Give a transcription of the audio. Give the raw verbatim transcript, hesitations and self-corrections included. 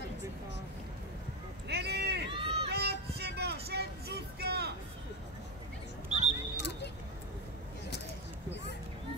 Lewy! Tak trzeba! Szedł Brzuska!